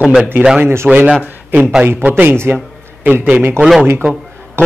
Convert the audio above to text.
Convertir a Venezuela en país potencia, el tema ecológico.